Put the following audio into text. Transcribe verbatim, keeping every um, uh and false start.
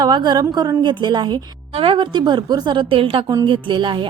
तवा गरम करून घेतलेला आहे. तव्यावरती भरपूर सारं तेल टाकून घेतलेलं आहे.